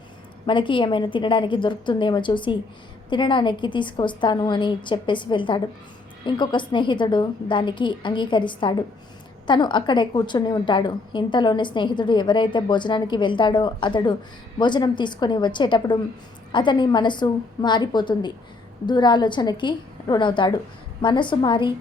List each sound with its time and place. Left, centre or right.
0.4 s a woman's voice: left